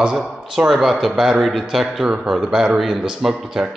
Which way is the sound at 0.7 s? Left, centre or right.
Centre.